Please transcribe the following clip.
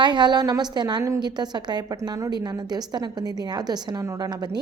Hi, hello, ನಮಸ್ತೆ. ನಾನು ನಿಮ್ಮ ಗೀತಾ ಸಕ್ರಾಯಪಟ್ಟಣ. ನೋಡಿ, ನಾನು ದೇವಸ್ಥಾನಕ್ಕೆ ಬಂದಿದ್ದೀನಿ. ಯಾವ ದೇವಸ್ಥಾನ ನೋಡೋಣ ಬನ್ನಿ.